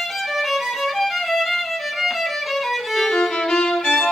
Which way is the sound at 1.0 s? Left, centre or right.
Centre.